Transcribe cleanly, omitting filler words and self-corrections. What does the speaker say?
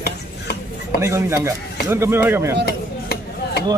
அன்னைக்கு வந்து நாங்கள் எதுவும் கம்மி, வேலை கம்மியா?